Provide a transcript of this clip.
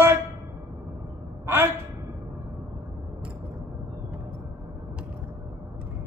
March!